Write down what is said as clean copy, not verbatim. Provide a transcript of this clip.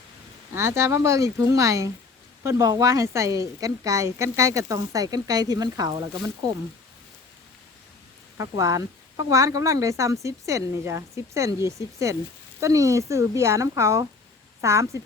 อาจารย์มาเบิ่งอีกถุงใหม่ เพิ่นบอกว่าให้ใส่กรรไกรกรรไกรก็ต้องใส่กรรไกรที่มันเข่าแล้วก็มันคม ผักหวานผักหวานกำลังได้ซ้ำ10 เซนนี่จ้ะ10 เซน20 เซนตัวนี้ซื้อเบียร์น้ำเขา30